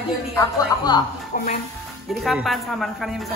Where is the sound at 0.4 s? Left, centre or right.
Centre.